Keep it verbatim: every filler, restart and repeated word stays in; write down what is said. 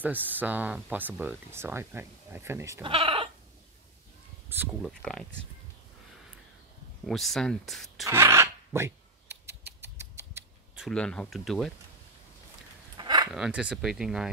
This uh, possibility. So I, I, I finished the School of Kites. Was sent to wait to learn how to do it, anticipating I.